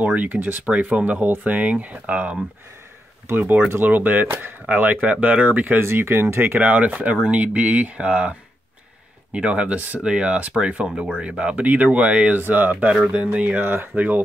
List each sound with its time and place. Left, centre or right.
0.0 s speech: right
3.3 s speech: right
5.9 s speech: right
6.6 s speech: right
11.6 s speech: right
12.4 s speech: right
13.1 s speech: right
13.6 s speech: right
13.9 s speech: right